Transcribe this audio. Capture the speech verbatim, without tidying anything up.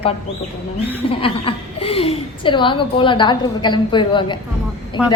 பாட்டு போட்டு விட்ருந்தாங்க. சரி வாங்க போகலாம், டாக்டர் கிளம்பி போயிடுவாங்க. ஆமாம்.